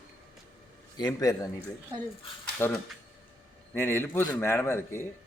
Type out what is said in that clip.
ఏం పేరు నీ పేరు? తరుణ్. నేను వెళ్ళిపోతున్నా మేడ మీదకి.